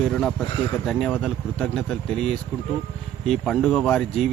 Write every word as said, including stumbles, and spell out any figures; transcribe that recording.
పేరున ప్రత్యేక ధన్యవాదాలు, కృతజ్ఞతలు తెలియజేసుకుంటూ ఈ పండుగ వారి జీవి.